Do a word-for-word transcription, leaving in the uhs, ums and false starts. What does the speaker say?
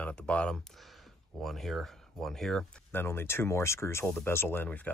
Down at the bottom, one here, one here. Then only two more screws hold the bezel in. We've got